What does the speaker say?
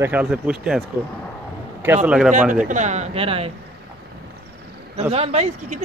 मेरे ख्याल से पूछते हैं इसको कैसा लग रहा है पानी देख। कितना गहरा है रमजान भाई, इसकी कितनी?